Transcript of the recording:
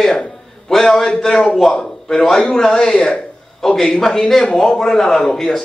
Vean, puede haber tres o cuatro, pero hay una de ellas. Ok, imaginemos, vamos a poner la analogía.